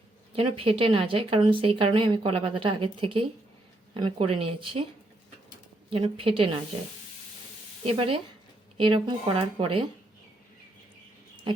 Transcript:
যেন ফেটে না যায়, কারণ সেই কারণেই আমি কলা পাতাটা আগের থেকেই আমি করে নিয়েছি, যেন ফেটে না যায়। এবারে এরকম করার পরে।